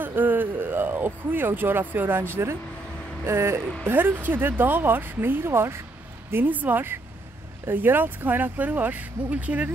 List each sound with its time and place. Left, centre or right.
0.0 s speech: right
6.3 s speech: right